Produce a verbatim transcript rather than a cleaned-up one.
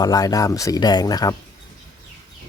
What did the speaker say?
ลายด้ามสีแดงนะครับ